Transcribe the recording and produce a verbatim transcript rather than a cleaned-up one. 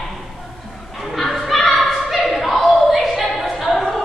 And I tried to scream, and all they said was, hello.